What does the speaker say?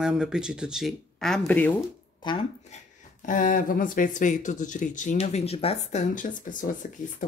É o meu pedido de abril, tá? Vamos ver se veio tudo direitinho. Eu vendi bastante, as pessoas aqui estão.